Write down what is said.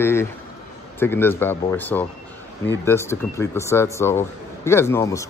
Taking this bad boy, so need this to complete the set. So you guys know I'm a